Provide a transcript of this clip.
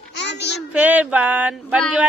फिर 1, 1 के बाद।